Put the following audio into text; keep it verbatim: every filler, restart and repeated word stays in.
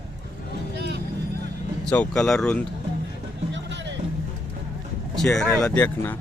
चौकाला रुंद, चेहऱ्याला देखना.